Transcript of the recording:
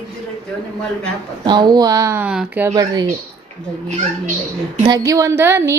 ನಿಮ್ಮಲ್ಲಿ ಮ್ಯಾಪ್. ಅವ್ವ, ಕೇಳಬೇಡ್ರಿ. ಧಗ್ಗಿ ಒಂದು.